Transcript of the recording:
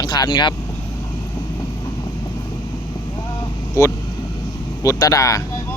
คันครับ กุดตะดา